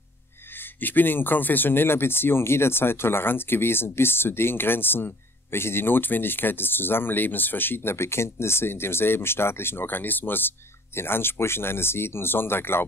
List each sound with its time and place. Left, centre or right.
0.6 s speech: left